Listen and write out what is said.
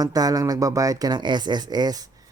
Samantalang nagbabayad ka ng SSS.